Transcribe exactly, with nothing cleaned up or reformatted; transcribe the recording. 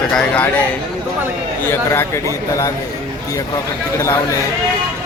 काय गाड्या आहे, ती एक रॉकेट इथं लावले, ती एक रॉकेट तिकडे लावले.